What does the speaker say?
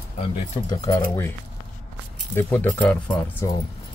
And they took the car away. They put the car far. So.